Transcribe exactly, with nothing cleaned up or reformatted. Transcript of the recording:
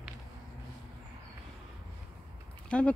Al.